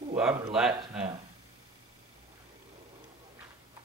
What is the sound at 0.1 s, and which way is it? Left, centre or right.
Speech, centre.